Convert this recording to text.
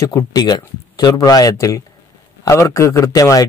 കുട്ടികൾ ചെറുപ്രായത്തിൽ അവർക്ക് കൃത്യമായിട്ട്.